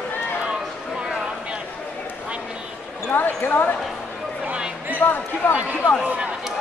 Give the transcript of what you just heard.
Get on it, get on it. Keep on it, keep on it, keep on it.